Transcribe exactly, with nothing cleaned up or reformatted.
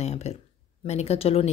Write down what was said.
हैं। फिर मैंने कहा चलो।